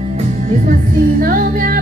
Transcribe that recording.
Mesmo assim não me